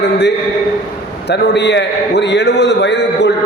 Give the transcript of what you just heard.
இருந்து தன்னுடைய ஒரு 70 வயதுக்குள்.